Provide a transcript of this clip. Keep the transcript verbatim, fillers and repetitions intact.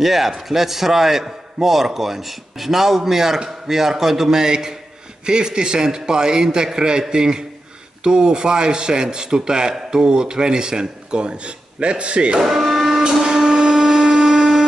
Yeah, let's try more coins. Now we are, we are going to make fifty cent by integrating two five cents to the two twenty cent coins. Let's see.